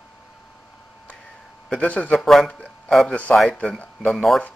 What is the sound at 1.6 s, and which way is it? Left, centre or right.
Speech, centre.